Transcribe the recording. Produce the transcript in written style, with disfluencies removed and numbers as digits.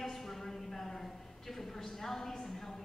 We're learning about our different personalities and how we